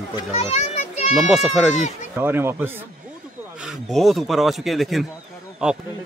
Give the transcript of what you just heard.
ऊपर ज़्यादा लंबा सफ़र है जी, जा रहे हैं वापस, बहुत ऊपर आ चुके हैं, लेकिन आप।